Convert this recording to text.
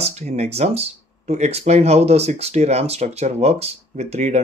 In exams to explain how the 6D RAM structure works with read and